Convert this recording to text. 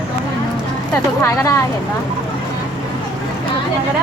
แต่สุดท้ายก็ได้เห็นปะ สุดท้ายก็ได้